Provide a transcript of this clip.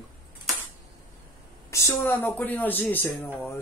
貴重な残りの人生の。